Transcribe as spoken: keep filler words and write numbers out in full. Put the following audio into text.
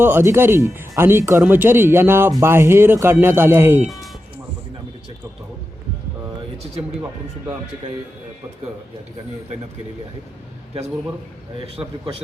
अधिकारी आणि कर्मचारी यांना बाहेर काढण्यात आले आहे. मार्फतीने आम्ही ते चेक करतो आहोत. H H M D वापरून सुद्धा आमचे काही अ, पथकं या ठिकाणी तैनात केलेली आहेत. त्याचबरोबर एक्स्ट्रा प्रिकॉशन.